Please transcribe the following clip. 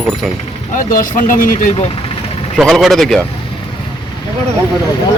করছেন? ওই 10-15 মিনিট হইব। সকাল কয়টা থেকে?